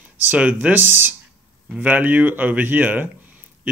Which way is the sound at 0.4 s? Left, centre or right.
Right.